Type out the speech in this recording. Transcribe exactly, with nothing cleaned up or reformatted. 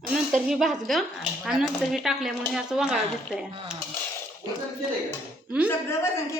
नंतर हे भाजलं आणि नंतर हे टाकल्यामुळे हे असं वांगाळ दिसतंय. हा. वजन केलंय का? हम्म? सगळं वजन.